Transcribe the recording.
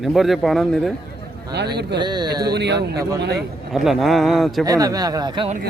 Number చెప్పు ఆనంద్ ఇది. అట్లానా? చెప్పండి.